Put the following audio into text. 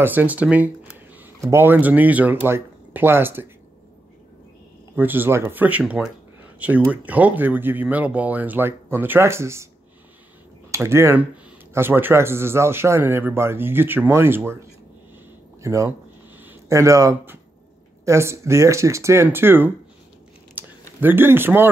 Of sense to me. The ball ends on these are like plastic, which is like a friction point. So you would hope they would give you metal ball ends like on the Traxxas. Again, that's why Traxxas is outshining everybody. You get your money's worth, you know. And the XX10 too, they're getting smarter.